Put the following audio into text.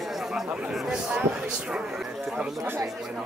To have a look see when.